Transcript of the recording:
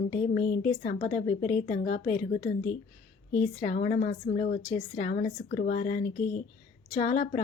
ఉంటే మీ ఇంటి సంపద విపరీతంగా పెరుగుతుంది. ఈ శ్రావణ మాసంలో వచ్చే శ్రావణ శుక్రవారానికి చాలా.